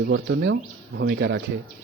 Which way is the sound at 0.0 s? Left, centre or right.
Right.